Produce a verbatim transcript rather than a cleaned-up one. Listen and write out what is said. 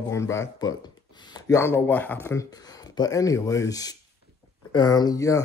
On back, but y'all know what happened. But anyways, um, yeah.